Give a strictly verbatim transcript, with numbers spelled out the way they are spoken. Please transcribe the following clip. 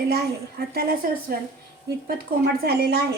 आहे. हाताला सोसवल इतपत कोमट झालेला आहे.